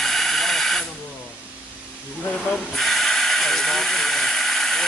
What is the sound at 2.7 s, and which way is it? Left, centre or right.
Hiss, centre.